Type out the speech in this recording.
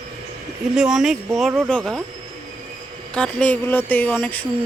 এগুলি অনেক বড় ডগা, কাটলে এগুলোতে অনেক সুন্দর।